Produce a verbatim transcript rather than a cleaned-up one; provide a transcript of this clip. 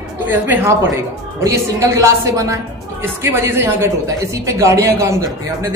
तो इसमें यहाँ पड़ेगा और ये सिंगल ग्लास से बना है, तो इसके वजह से यहाँ कट होता है। इसी पे गाड़ियां काम करती हैं। आपने।